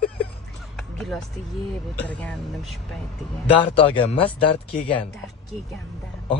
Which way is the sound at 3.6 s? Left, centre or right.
Centre.